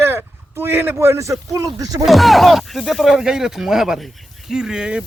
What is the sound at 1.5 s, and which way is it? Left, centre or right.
Speech, right.